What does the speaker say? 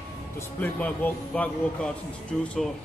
To split my back workouts into two, so.